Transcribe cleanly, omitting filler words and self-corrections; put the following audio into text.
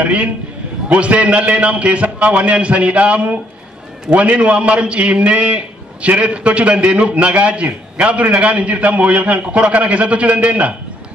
Riin gosteen nallee nam keessa wanni ani sanii dhaamu wanni nu amma ciimnee sheree tochuu dandeenyuuf nagaa jira. Gaaf duri nagaan hin jirtan mooyyal kan kora kana keessatti tochuu dandeenya.